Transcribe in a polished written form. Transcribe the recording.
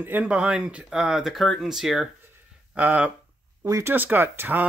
In behind the curtains here, we've just got